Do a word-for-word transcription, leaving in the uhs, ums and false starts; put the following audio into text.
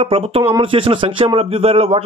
ప్రభుత్వం అమలు చేసిన సంక్షేమ లబ్ధిదారుల ఓట్ల.